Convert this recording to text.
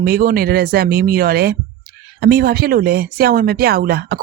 မေးခွန်းနေတဲ့ဇက်မေးမိတော့တယ်။အမေဘာဖြစ်လို့လဲဆရာဝန်မပြဘူးလား။